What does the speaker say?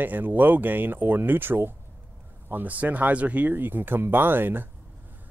And low gain or neutral on the Sennheiser here. You can combine.